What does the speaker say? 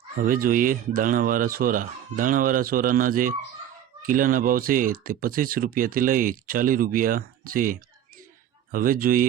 હવે જોઈએ દાણાવાળા સોરા. દાણાવાળા સોરાના જે કિલ્લાના ભાવ છે તે 25 રૂપિયાથી લઈ 40 રૂપિયા છે. હવે જોઈએ.